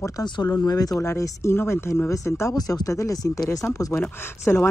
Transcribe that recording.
Por tan solo $9.99. Si a ustedes les interesan, pues bueno, se lo van.